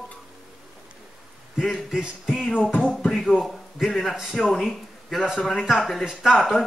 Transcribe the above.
Del destino pubblico delle nazioni, della sovranità delle Stato.